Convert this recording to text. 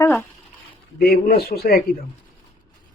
টাকা? বেগুন আর শসা একই দাম।